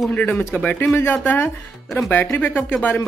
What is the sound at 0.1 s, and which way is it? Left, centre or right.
Speech, left.